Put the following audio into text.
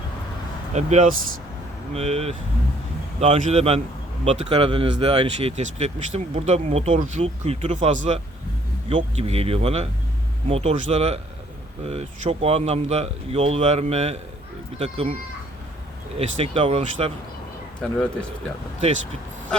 Yani biraz daha önce de ben Batı Karadeniz'de aynı şeyi tespit etmiştim. Burada motorculuk kültürü fazla yok gibi geliyor bana. Motorculara çok o anlamda yol verme, bir takım esnek davranışlar Sen öyle tespit yaptın. Tespit.